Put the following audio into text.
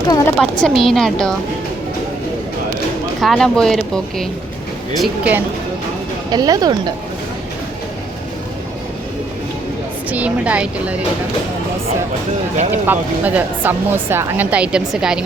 നല്ല പച്ച മീനാട്ടോ. കാലം പോയൊരു പോക്കേ. ചിക്കൻ എല്ലാതും ഉണ്ട്. സ്റ്റീംഡ് ആയിട്ടുള്ളൊരു വിധം മോമോസ്, മറ്റേ ഇത് സമൂസ, അങ്ങനത്തെ ഐറ്റംസ് കാര്യങ്ങൾ.